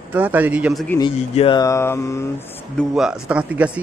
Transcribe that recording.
Ternyata di jam segini, di jam 2, setengah 3.